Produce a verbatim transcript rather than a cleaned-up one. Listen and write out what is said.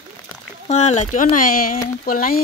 Hoa là chỗ này của lấy.